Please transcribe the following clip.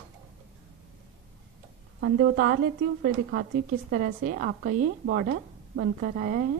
फंदे उतार लेती हूँ, फिर दिखाती हूँ किस तरह से आपका ये बॉर्डर बनकर आया है।